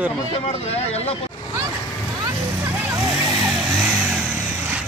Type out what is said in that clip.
ಸಮಸ್ಯೆ ಮಾಡಿದ್ರೆ ಎಲ್ಲ.